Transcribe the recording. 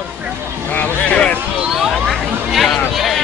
Wow, looks good.